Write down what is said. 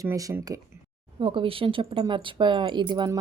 మెషిన్కి. ఒక విషయం చెప్పడం మర్చిపోయా, ఇది 1.